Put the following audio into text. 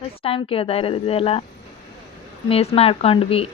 First time ಕೇಳ್ತಾ ಇರೋದು ಇದೆಲ್ಲ. ಮಿಸ್ ಮಾಡ್ಕೊಂಡ್ವಿ.